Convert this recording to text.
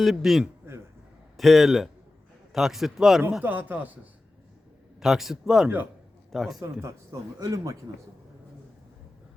Bin Evet. TL. Taksit var mı? Nokta hatasız. Taksit var mı? Yok. Motorun Taksit yok. taksisi olmuyor. Ölüm makinesi.